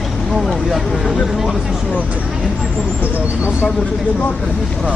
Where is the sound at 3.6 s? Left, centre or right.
Left.